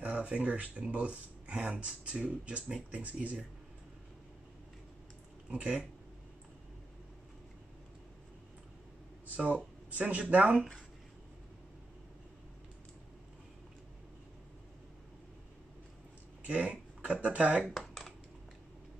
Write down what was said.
fingers in both hands to just make things easier. Okay. So cinch it down. Okay, cut the tag.